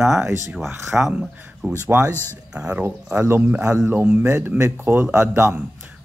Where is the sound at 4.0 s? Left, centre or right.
Right.